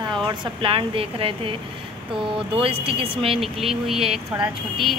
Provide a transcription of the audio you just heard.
और सब प्लांट देख रहे थे, तो दो स्टिक इसमें निकली हुई है, एक थोड़ा छोटी।